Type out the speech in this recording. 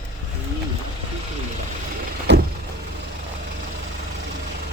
(no speech)